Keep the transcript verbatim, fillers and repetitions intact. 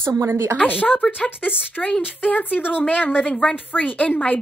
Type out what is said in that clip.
Someone in the eye. I shall protect this strange, fancy little man living rent-free in my